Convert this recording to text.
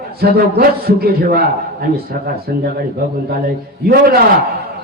सदोगत सुखी ठेवा आणि सकाळ संध्याकाळी भगवंताला योग लावा.